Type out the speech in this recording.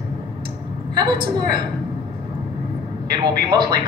How about tomorrow? It will be mostly